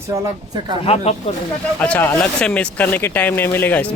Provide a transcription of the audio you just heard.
अलग से half half कर देना। अच्छा, अलग से मिक्स करने के टाइम नहीं मिलेगा इसमें।